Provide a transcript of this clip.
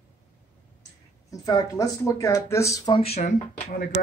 In fact, let's look at this function on a graph.